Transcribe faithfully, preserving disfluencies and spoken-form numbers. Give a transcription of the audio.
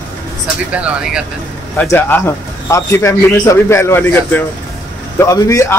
सभी पहलवानी करते थे। अच्छा, आ, आपकी फैमिली में सभी पहलवानी करते हो, तो अभी भी।